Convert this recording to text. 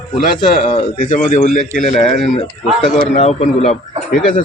फुलाचा त्याच्यामध्ये उल्लेख केलेला आहे आणि पुस्तकावर नाव पण गुलाब, हे कसं?